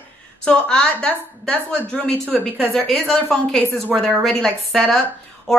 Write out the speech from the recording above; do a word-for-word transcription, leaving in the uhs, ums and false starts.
So I that's that's what drew me to it, because there is other phone cases where they're already like set up, or